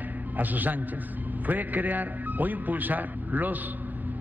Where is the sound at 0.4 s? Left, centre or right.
Right.